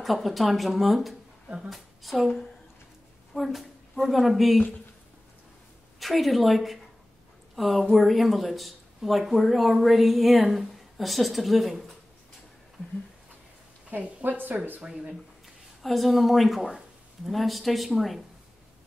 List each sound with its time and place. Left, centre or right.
0.0 s a woman's voice: centre
5.9 s speech: centre
13.8 s a woman's voice: right
14.8 s speech: right
15.8 s speech: centre